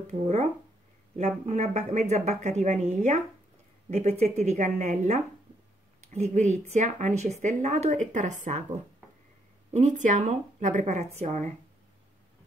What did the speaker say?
Puro, mezza bacca di vaniglia, dei pezzetti di cannella, liquirizia, anice stellato e tarassaco. Iniziamo la preparazione.